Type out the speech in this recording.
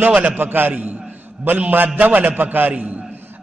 ولا پکاري، بل ماده ولا پکاري.